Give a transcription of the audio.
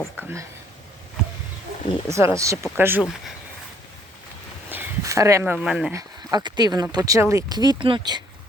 І зараз ще покажу. Реми в мене активно почали квітнути.